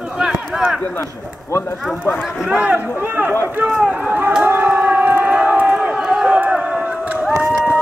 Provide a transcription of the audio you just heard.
Где наши? Вон дальше Умбар. Умбар.